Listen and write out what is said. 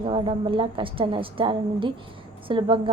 అవడం వల్ల కష్ట నష్టాల నుండి సులభంగా.